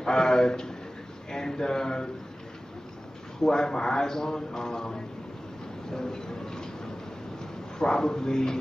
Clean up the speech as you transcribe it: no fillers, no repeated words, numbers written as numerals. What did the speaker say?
And who I have my eyes on, probably.